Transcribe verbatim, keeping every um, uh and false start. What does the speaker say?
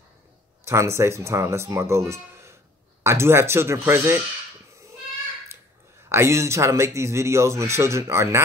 Time to save some time. That's what my goal is. I do have children present. I usually try to make these videos when children are not.